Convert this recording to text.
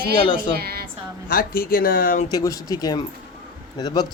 मी आलो असतो. भैया, 100 में. हा, ठीक आहे ना मग, ते गोष्ट ठीक आहे. नाही तर बघ.